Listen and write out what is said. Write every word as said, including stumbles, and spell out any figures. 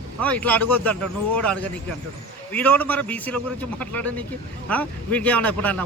ఆ, ఇట్లా అడగొద్దు అంటాడు, నువ్వు కూడా అడగనీకి అంటాడు. వీడోడు మరి బీసీల గురించి మాట్లాడనీకి, ఆ, వీడికి ఏమైనా ఎప్పుడన్నా?